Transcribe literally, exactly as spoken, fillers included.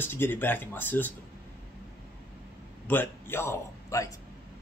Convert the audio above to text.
Just to get it back in my system. But y'all, like,